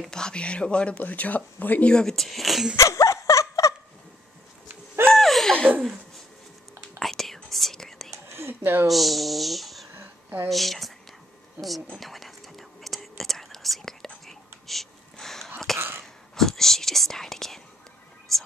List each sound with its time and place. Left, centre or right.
0.1 s speech: centre; by 1.9 s left
1.9 s speech: centre
2.1 s speech: centre
2.7 s laughter: left
5.0 s laughter: centre
5.5 s laughter: right
7.0 s whispering: centre
8.3 s a sound: right
8.8 s speech: centre
9.9 s a sound: right
10.5 s speech: centre
11.9 s whispering: centre